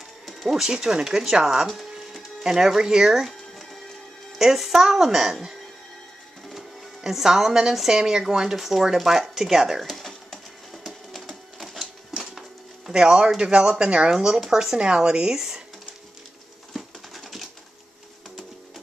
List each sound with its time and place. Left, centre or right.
0.3 s music: centre
0.6 s speech: centre
4.4 s speech: centre
6.5 s music: centre
7.7 s speech: centre
9.8 s a sound: centre
13.4 s speech: right
16.7 s patter: centre